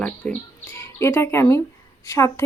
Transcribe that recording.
লাগবে। এটাকে আমি 7 থেকে